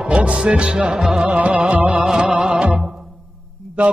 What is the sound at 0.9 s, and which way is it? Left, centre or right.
Mantra, right.